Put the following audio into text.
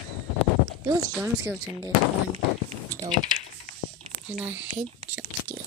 There was jump scares in this one, though. And I hate jump scares.